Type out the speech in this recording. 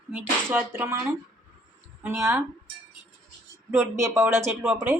મીઠું સ્વાદ પ્રમાણે. અને આ 1.5-2 પાવડા જેટલું આપણે.